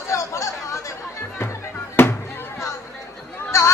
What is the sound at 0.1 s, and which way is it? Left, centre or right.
Chatter, left.